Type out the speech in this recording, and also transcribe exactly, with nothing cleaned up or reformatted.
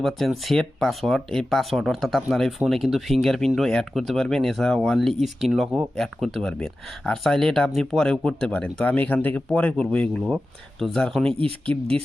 পাচ্ছেন set password. এই password অর্থাৎ আপনার এই ফোনে কিন্তু ফিঙ্গারপ্রিন্টও অ্যাড করতে পারবেন, এছাড়া ওনলি স্ক্রিন লকও অ্যাড করতে পারবেন। আর চাইলে এটা আপনি পরেও করতে পারেন। তো আমি এখান থেকে পরে করবো এগুলো। তো যার কারণে স্কিপ this.